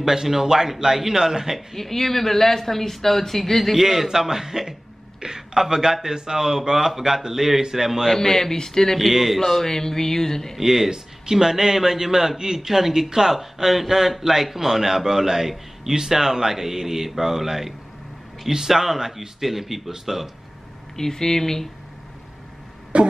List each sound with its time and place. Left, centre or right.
0.0 s speech: centre
1.8 s speech: centre
3.7 s speech: centre
8.1 s speech: centre
9.1 s speech: centre
9.6 s speech: centre
10.6 s speech: centre
20.9 s speech: centre
22.9 s music: right